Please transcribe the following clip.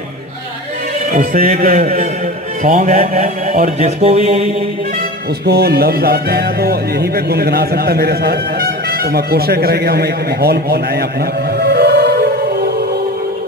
उससे एक सॉन्ग है और जिसको भी उसको लफ्ज आते हैं तो यहीं पे गुनगुना सकता है मेरे साथ। तो मैं कोशिश करेंगे हम एक माहौल बनाएं अपना।